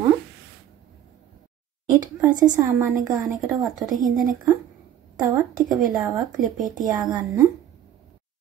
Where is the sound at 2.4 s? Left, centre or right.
Centre.